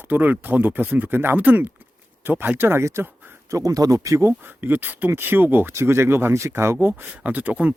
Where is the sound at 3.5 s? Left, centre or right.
Right.